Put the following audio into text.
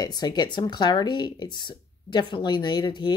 So get some clarity. It's definitely needed here.